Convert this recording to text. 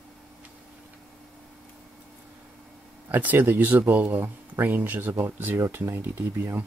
I'd say the usable range is about 0 to 90 dBm.